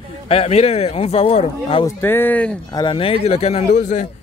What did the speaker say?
Mire, un favor, a usted, a la Neidi, los que andan dulces.